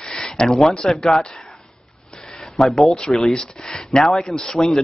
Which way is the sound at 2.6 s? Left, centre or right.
Centre.